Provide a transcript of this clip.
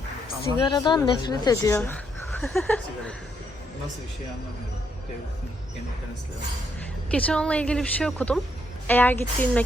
Sigaradan nefret ediyor. Sigara kokuyor. Nasıl bir şey anlamıyorum. Devletin denetlemesi lazım. Geçen onunla ilgili bir şey okudum. Eğer gittiğin